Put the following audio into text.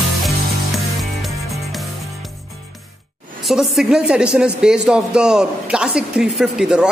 So the Signals Edition is based off the Classic 350, the